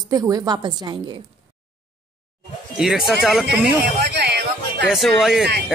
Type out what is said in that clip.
हुए वापस जाएंगे। ई रिक्शा चालक तुम ही हो? कैसे हुआ ये?